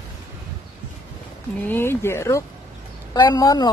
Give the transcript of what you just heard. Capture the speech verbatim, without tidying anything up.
Ini jeruk lemon.